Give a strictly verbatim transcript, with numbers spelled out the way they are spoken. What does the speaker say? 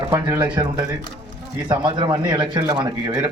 Sarpanch election ఉంటుంది. ఈ సంవత్సరం అన్ని ఎలక్షన్లే మనకి, వేరే.